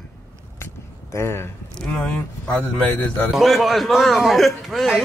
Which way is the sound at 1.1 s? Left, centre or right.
Left.